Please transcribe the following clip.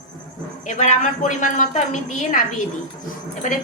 এবার আমার পরিমাণ মতো আমি দিয়ে নামিয়ে দিই। এবারে।